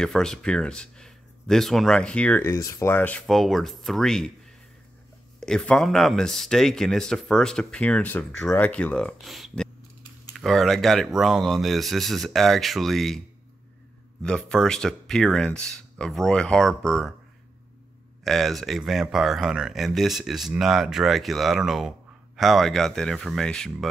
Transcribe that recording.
A first appearance. This one right here is Flashforward 3. If I'm not mistaken, it's the first appearance of Dracula. All right, I got it wrong on this. This is actually the first appearance of Roy Harper as a vampire hunter. And this is not Dracula. I don't know how I got that information, but